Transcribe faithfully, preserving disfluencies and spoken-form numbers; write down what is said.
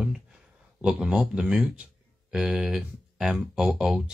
Look them up, The Moot, uh, M O O T.